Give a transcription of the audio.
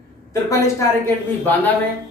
Triple star academy Banda में।